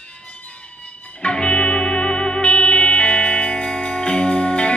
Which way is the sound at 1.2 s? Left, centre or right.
Left.